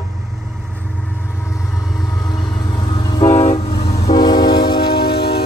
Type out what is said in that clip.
(no speech)